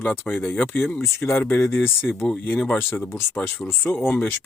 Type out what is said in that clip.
Hatırlatmayı da yapayım. Üsküdar Belediyesi bu yeni başladı burs başvurusu. 15.